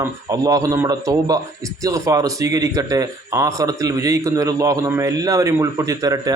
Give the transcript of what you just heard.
അള്ളാഹു നമ്മുടെ തൗബ ഇസ്തിഗ്ഫാർ സ്വീകരിക്കട്ടെ. ആഖിറത്തിൽ വിജയിക്കുന്നവർ അള്ളാഹു നമ്മെ എല്ലാവരെയും ഉൾപ്പെടുത്തി തരട്ടെ.